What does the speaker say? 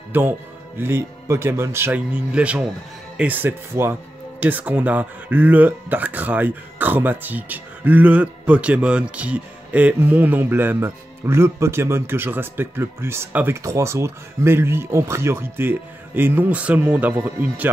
Dans les Pokémon Shining Legend. Et cette fois, qu'est-ce qu'on a? Le Darkrai chromatique, le Pokémon qui est mon emblème, le Pokémon que je respecte le plus avec trois autres, mais lui en priorité. Et non seulement d'avoir une carte.